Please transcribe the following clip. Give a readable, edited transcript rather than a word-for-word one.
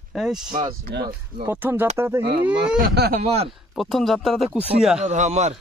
এই বাস বাস। প্রথম যাত্রাতে। মার। প্রথম যাত্রাতে কুচিয়া। হ্যাঁ, মার।